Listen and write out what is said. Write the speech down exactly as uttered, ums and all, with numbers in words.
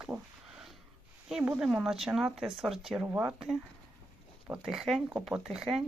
І будемо починати сортувати потихеньку, потихеньку.